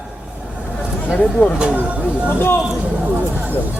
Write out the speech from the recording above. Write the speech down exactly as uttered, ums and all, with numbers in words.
Коридор дают, видишь?